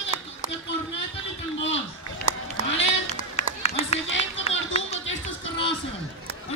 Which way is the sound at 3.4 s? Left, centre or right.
Centre.